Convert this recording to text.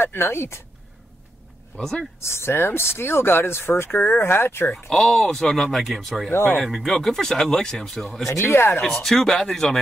Night. Was there? Sam Steele got his first career hat trick. Oh, so not in that game. Sorry. Yeah. No. But, I mean, go good for Sam. I like Sam Steele. It's too bad that he's on